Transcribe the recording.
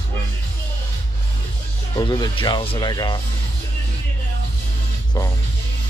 Those are the gels that I got. So.